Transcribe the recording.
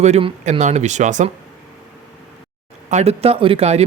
വരും എന്നാണ് വിശ്വാസം. അടുത്ത ഒരു കാര്യം.